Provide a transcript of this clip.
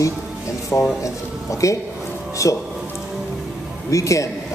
And 4 and 3. Okay? So we can.